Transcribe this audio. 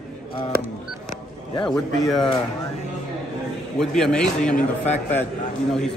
Yeah, it would be amazing. I mean, the fact that, you know, he's